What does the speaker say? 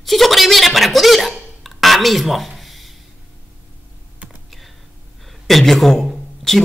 Si sobreviviera para acudir a mismo. El viejo chivo.